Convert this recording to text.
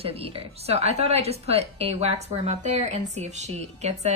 Eater. So I thought I'd just put a waxworm up there and see if she gets it.